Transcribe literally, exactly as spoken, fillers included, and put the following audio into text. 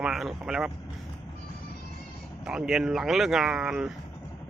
มาเข้ามาแล้วครับ ตอนเย็นหลังเลิกงาน